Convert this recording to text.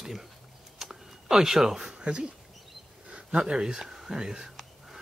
Him. Oh, he shut off, has he? No, there he is. There he is.